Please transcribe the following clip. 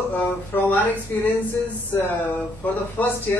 From our experiences, for the first year,